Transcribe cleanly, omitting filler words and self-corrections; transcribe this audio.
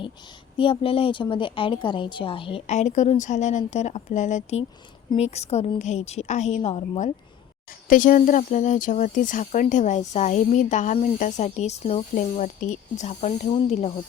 ती आपल्याला ह्याच्यामध्ये ॲड करायची आहे. ॲड करून झाल्यानंतर आपल्याला ती मिक्स करून घ्यायची आहे नॉर्मल. त्याच्यानंतर आपल्याला ह्याच्यावरती झाकण ठेवायचं आहे. मी 10 मिनटासाठी स्लो फ्लेमवरती झाकण ठेवून दिलं होतं.